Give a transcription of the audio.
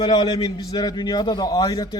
Alemin bizlere dünyada da ahirette.